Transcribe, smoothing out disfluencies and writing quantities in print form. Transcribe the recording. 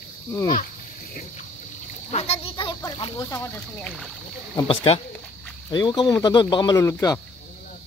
Punta dito yung Ang pusa ko doon sa may ano. Ampas ka? Ay, huwag ka pumunta doon. Baka malunod ka.